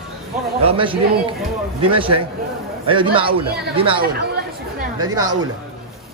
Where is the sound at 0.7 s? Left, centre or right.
Centre.